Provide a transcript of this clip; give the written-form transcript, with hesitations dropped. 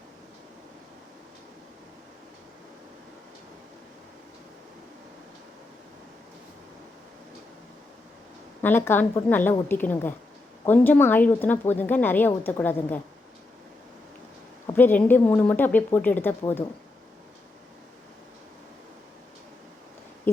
நல்லா கார்ன் போட்டு நல்லா ஒட்டிக்கணுங்க. கொஞ்சமாக ஆயில் ஊற்றினா போதுங்க, நிறையா ஊற்றக்கூடாதுங்க. அப்படியே 2-3 மட்டும் அப்படியே போட்டு எடுத்தால் போதும்.